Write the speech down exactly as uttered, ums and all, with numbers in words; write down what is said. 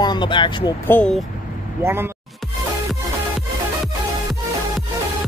One on the actual pole, one on the